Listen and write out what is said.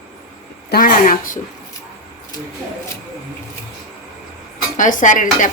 ધાણા નાખશું. હવે સારી રીતે.